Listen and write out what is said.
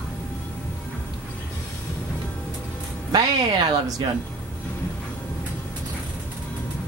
Man, I love this gun.